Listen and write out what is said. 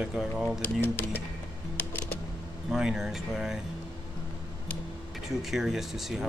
Check out all the newbie miners, but I'm too curious to see how.